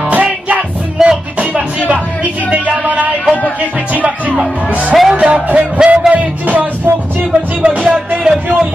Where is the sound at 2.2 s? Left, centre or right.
Right.